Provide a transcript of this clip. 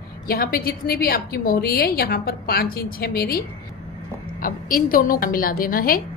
यहाँ पे जितनी भी आपकी मोहरी है, यहाँ पर 5 इंच है मेरी। अब इन दोनों का मिला देना है।